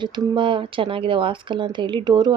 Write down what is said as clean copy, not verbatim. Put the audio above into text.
ತುಂಬ ಚೆನ್ನಾಗಿದೆ ವಾಸ್ಕಲ್ ಅಂತ ಹೇಳಿ. ಡೋರು.